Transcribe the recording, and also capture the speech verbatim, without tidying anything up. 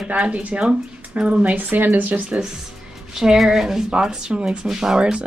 That detail. My little nightstand is just this chair and this box from like some flowers.